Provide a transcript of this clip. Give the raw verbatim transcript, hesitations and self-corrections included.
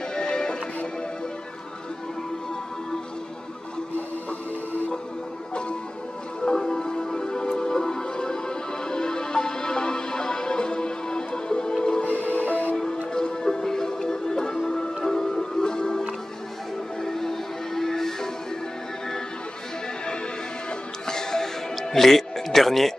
Les derniers.